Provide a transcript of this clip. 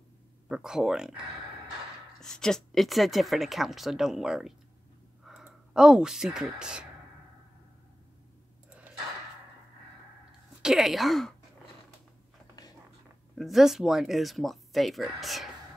Recording. It's a different account, so don't worry. Oh, secret. Okay. This one is my favorite.